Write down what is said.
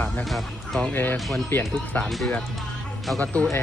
นะครับกรองแอร์ควรเปลี่ยนทุก 3 เดือน แล้วก็ตู้แอ